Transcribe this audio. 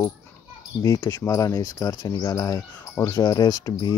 भी कशमाला ने इस घर से निकाला है और उसे अरेस्ट भी।